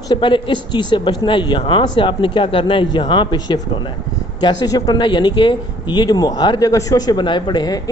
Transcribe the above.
सबसे पहले इस चीज़ से बचना है। यहाँ से आपने क्या करना है, यहाँ पे शिफ्ट होना है। कैसे शिफ्ट होना है, यानी कि ये जो हर जगह शोशे बनाए पड़े हैं।